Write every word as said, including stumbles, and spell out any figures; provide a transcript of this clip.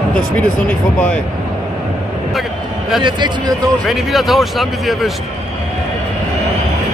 Das Spiel ist noch nicht vorbei. Wenn jetzt echt wieder tauschen. Wenn die wieder tauschen, haben wir sie erwischt.